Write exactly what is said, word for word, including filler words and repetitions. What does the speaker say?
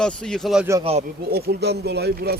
Burası yıkılacak abi. Bu okuldan dolayı burası.